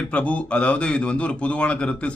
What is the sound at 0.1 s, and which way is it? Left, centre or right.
A man's voice, left.